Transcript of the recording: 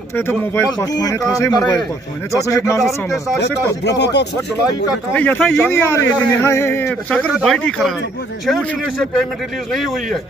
तो मोबाइल मजदूर काम कर रहे हैं, जो ठेकेदारों के साथ ढुलाई का काम यथा ये नहीं आ रही है, चक्कर बाइट ही खराब। 6 महीने से पेमेंट रिलीज नहीं हुई है।